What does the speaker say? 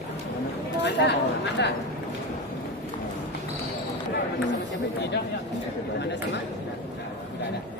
Amanda, Amanda. Amanda sama siapa? Tidak. Amanda sama? Enggak ada.